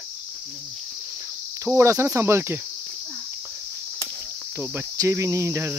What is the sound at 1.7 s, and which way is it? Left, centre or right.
Cricket, right.